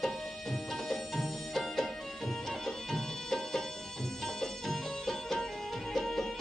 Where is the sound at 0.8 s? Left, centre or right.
Centre.